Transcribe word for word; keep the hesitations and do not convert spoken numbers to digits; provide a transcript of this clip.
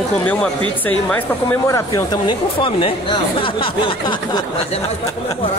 Comer uma pizza aí mais pra comemorar, porque não estamos nem com fome, né? Não, foi muito bem, mas é mais pra comemorar.